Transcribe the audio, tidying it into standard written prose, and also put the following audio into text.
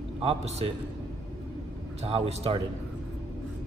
Opposite to how we started.